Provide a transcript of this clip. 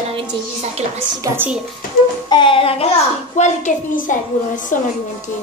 La classica, sì. Ragazzi, quelli che mi seguono e sono juventini.